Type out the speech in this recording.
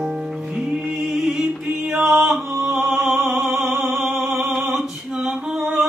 Vi piace.